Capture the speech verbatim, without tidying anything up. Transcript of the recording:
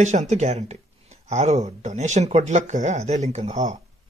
ಅಂತೂ ಗ್ಯಾರಂಟಿ. ಆರು ಡೊನೇಷನ್ ಕೊಡ್ಲಕ್ಕ ಅದೇ ಲಿಂಕ್ ಹಂಗ ಹಾ.